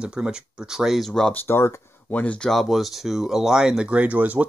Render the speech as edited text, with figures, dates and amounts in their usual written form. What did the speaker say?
And pretty much betrays Robb Stark when his job was to align the Greyjoys with